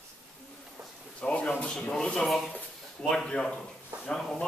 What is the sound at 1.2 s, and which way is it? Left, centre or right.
A man's voice, centre.